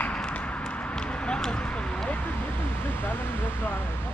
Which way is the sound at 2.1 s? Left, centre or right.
Left.